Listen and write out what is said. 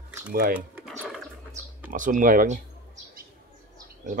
10, mã số 10 bác nhé. Đấy,